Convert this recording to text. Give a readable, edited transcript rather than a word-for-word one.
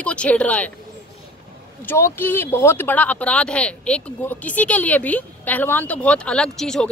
को छेड़ रहा है, जो कि बहुत बड़ा अपराध है एक किसी के लिए भी। पहलवान तो बहुत अलग चीज हो।